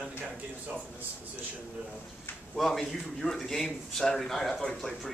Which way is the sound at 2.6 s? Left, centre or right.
Centre.